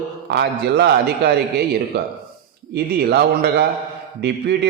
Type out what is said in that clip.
ఆ జిల్లా అధికారికే ఎరుక. ఇది ఇలా ఉండగా డిప్యూటీ.